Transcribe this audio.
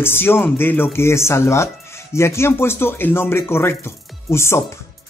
De lo que es Salvat, y aquí han puesto el nombre correcto, Usopp.